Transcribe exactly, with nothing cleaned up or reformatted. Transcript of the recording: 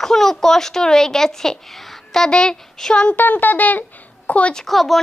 এখনও কষ্ট রয়ে গেছে। তাদের সন্তান তাদের খোঁজ খবর।